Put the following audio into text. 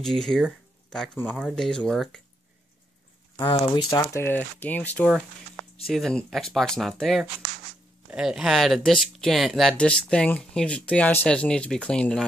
Here, back from a hard day's work. We stopped at a game store. See the Xbox not there. It had a disc, that disc thing. The guy says it needs to be cleaned, and I